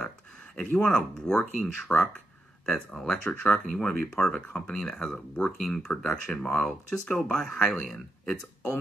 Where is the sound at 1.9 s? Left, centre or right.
Left.